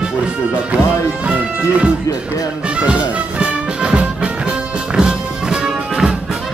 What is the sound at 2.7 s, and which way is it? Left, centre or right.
Music, right.